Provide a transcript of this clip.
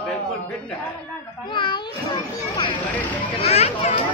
बिल्कुल फिट है।